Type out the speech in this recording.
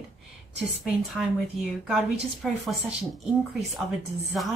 to spend time with you. God, we just pray for such an increase of a desire.